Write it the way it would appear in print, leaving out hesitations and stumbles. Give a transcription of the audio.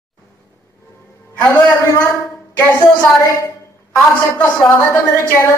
Hello everyone, कैसे हो सारे? आप सबका स्वागत है मेरे चैनल।